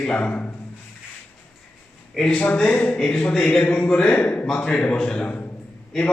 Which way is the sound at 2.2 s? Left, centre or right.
Centre.